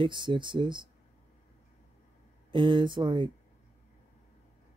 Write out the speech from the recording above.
Pick sixes. And it's like,